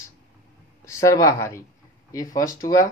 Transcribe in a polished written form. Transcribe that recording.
सर्वाहारी, ये फर्स्ट हुआ।